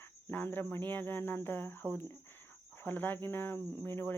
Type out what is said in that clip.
ನಾ ಅಂದ್ರೆ ಮನೆಯಾಗ ನಂದು ಹೌದು ಹೊಲದಾಗಿನ ಮೀನುಗಳು.